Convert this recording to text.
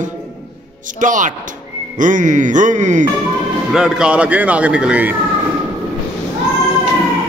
Start. Red car again आगे निकल गई।